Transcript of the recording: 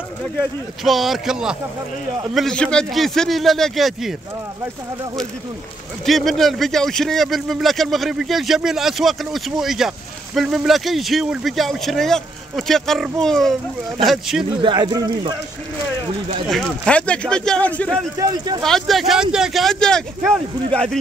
تبارك الله، من جمعة كيسن إلى لاكادير. الله يسهل أخويا الزيتوني. انت من البيع والشريه بالمملكة المغربية، جميع الأسواق الاسبوعية بالمملكة يجيو البيع والشريه وتيقربوا لهذا الشيء. اللي باع دريميمه، واللي باع دريميمه. هذاك بيع والشريه عندك عندك عندك. قولي باع.